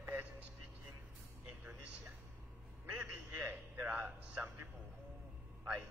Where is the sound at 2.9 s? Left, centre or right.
Centre.